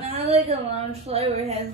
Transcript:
I like a lounge flavor has.